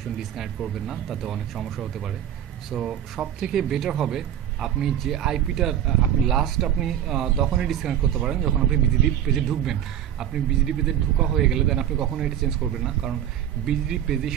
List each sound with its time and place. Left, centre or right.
0.8 s speech: centre; by 3.3 s right
3.3 s speech: centre